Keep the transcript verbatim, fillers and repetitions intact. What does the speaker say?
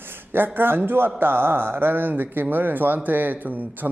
약간 안 좋았다라는 느낌을 저한테 좀 전.